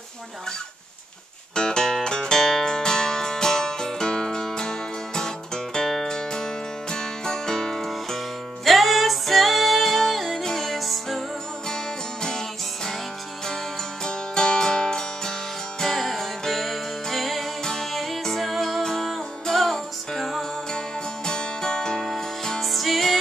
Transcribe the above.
Horn dog. The sun is slowly sinking. The day is almost gone. Still.